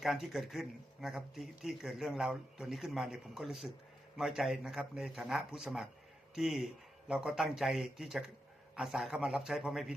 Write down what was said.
การที่เกิดขึ้นนะครับที่เกิดเรื่องราวตัวนี้ขึ้นมาเนี่ยผมก็รู้สึกน้อยใจนะครับในฐานะผู้สมัครที่เราก็ตั้งใจที่จะ อาสาเข้ามารับใช้พ่อแม่พี่